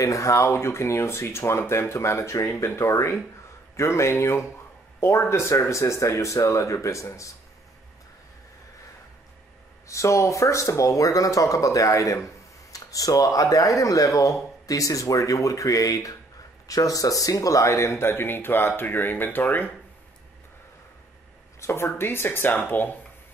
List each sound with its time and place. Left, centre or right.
0.0 s speech: left
9.8 s speech: left
21.5 s speech: left